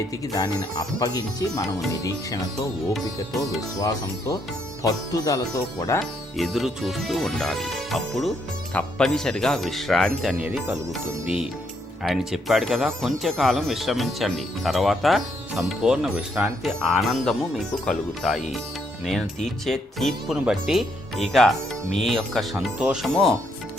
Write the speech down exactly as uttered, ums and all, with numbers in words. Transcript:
చేతికి దానిని అప్పగించి మనము నిరీక్షణతో, ఓపికతో, విశ్వాసంతో, పట్టుదలతో కూడా ఎదురు చూస్తూ ఉండాలి. అప్పుడు తప్పనిసరిగా విశ్రాంతి అనేది కలుగుతుంది. ఆయన చెప్పాడు కదా, కొంచెంకాలం విశ్రమించండి, తర్వాత సంపూర్ణ విశ్రాంతి, ఆనందము మీకు కలుగుతాయి. నేను తీర్చే తీర్పును బట్టి ఇక మీ యొక్క సంతోషము.